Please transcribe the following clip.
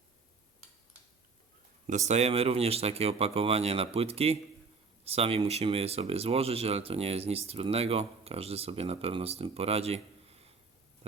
Dostajemy również takie opakowanie na płytki. Sami musimy je sobie złożyć, ale to nie jest nic trudnego. Każdy sobie na pewno z tym poradzi.